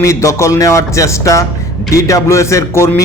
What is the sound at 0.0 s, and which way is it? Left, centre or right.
A man's voice, left.